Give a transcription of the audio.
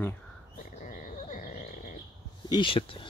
Ищет.